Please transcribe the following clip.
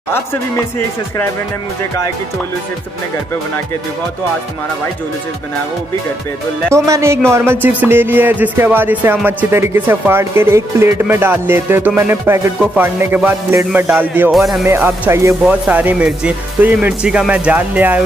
आप सभी में से एक सब्सक्राइबर ने मुझे कहा कि जोलो चिप्स अपने घर पे बना के दिखाओ, तो आज तुम्हारा भाई जोलो चिप्स बनाएगा, वो भी घर पे। तो मैंने एक नॉर्मल चिप्स ले ली है, जिसके बाद इसे हम अच्छी तरीके से फाड़ कर एक प्लेट में डाल लेते हैं। तो मैंने पैकेट को फाड़ने के बाद प्लेट में डाल दिया और हमें अब चाहिए बहुत सारी मिर्ची। तो ये मिर्ची का मैं जार ले आया हूँ।